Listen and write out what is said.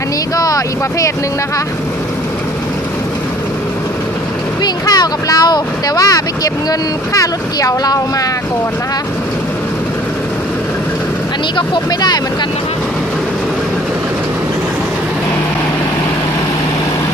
อันนี้ก็อีกประเภทหนึ่งนะคะ วิ่งข้าวกับเรา แต่ว่าไปเก็บเงินค่ารถเกี่ยวเรามาก่อนนะคะ อันนี้ก็คบไม่ได้เหมือนกันนะคะ